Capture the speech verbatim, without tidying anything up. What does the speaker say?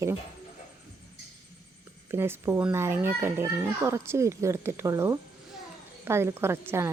പിന്നെ സ്പൂൺ നാരങ്ങയൊക്കെ ഉണ്ടായിരുന്നു. ഞാൻ കുറച്ച് വീഡിയോ എടുത്തിട്ടുള്ളൂ. അപ്പോൾ അതിൽ കുറച്ചാണ്.